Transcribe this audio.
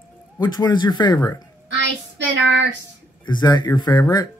Which one is your favorite? Ice spinners. Is that your favorite?